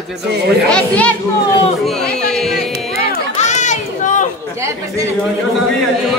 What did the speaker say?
Sí. ¡Es cierto! Sí. ¡Ay, no! Sí, yo sabía.